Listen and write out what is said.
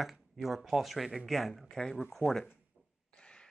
Your pulse rate again, okay? Record it.